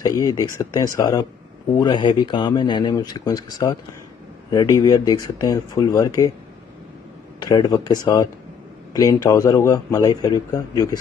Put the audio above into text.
सही है, देख सकते हैं सारा पूरा हैवी काम है 9 mm सीक्वेंस के साथ। रेडी वेयर देख सकते हैं, फुल वर्क है थ्रेड वर्क के साथ। प्लेन ट्राउज़र होगा मलाई फैब्रिक का, जो कि।